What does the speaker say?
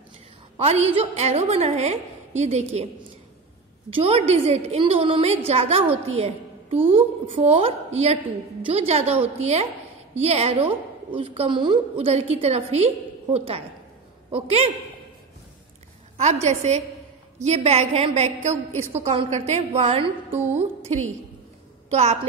और ये जो एरो बना है ये देखिए, जो डिजिट इन दोनों में ज्यादा होती है, 2, 4 या 2, जो ज्यादा होती है ये एरो उसका मुंह उधर की तरफ ही होता है। ओके, अब जैसे ये बैग है, बैग को इसको काउंट करते हैं 1 2 3, तो आपने।